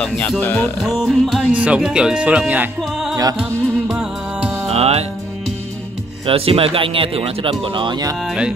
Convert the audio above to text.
Dòng nhạc sống kiểu sôi động như này nhá. Đấy. Rồi xin mời các anh nghe thử một chất âm của nó nhá. Đấy.